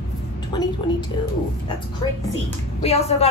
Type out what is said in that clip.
2022. That's crazy. We also got